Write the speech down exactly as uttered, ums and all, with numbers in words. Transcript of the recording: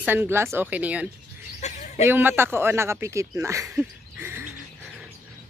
Sunglass, okay na yun. Eh, yung mata ko, oh, nakapikit na.